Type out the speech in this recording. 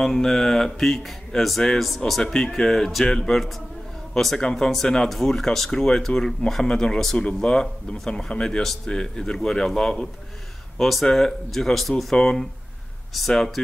Pikë e zezë ose pikë e gjelbërt, ose kanë thënë se në atë vulë ka shkruajtur Muhammedun Rasulullah, domethënë Muhamedi është i dërguari i Allahut, ose gjithashtu thonë se aty.